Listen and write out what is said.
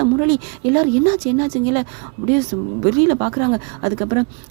முரளி எல்லாரும் என்னாச்சு என்னாச்சுங்கல அப்படியே வெளியில் பார்க்குறாங்க. அதுக்கப்புறம்.